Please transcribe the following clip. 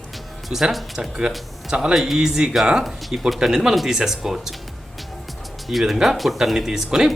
చూసారా, చక్కగా చాలా ఈజీగా ఈ పొట్టు అనేది మనం తీసేసుకోవచ్చు. ఈ విధంగా పొట్టు అన్ని తీసుకొని.